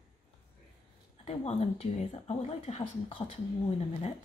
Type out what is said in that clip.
I think what I'm going to do is I would like to have some cotton wool in a minute.